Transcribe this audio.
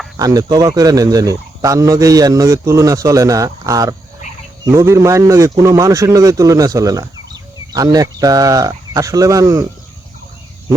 আন্নে তবা করে নেন জানি, তার নগে ইয়ার নগে তুলনা চলে না, আর নবীর মায়ের নগে কোনো মানুষের নগে তুলনা চলে না। আন্নে একটা আসলে মান।